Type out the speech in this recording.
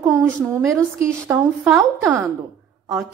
Com os números que estão faltando, ok?